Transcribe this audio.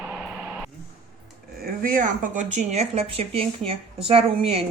Wyjęłam po godzinie, chleb się pięknie zarumienił.